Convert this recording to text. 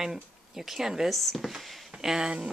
Your canvas and